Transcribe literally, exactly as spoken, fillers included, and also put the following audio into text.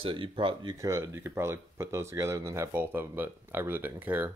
So you probably you could you could probably put those together and then have both of them, but I really didn't care.